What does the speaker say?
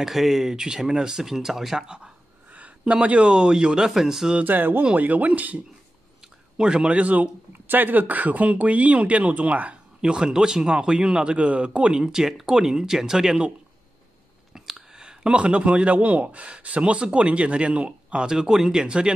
可以去前面的视频找一下啊。那么就有的粉丝在问我一个问题，问什么呢？就是在这个可控硅应用电路中啊，有很多情况会用到这个过零检测电路。那么很多朋友就在问我，什么是过零检测电路啊？这个过零检测电。